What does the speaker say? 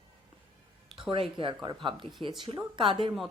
থোড়াই care করার ভাব দেখিয়েছিল। কাদের মতো।